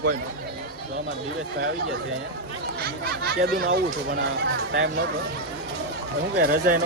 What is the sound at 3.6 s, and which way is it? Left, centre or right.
Speech, right.